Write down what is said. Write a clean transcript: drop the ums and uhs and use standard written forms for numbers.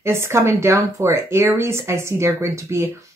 is coming down for Aries. I see they're going to be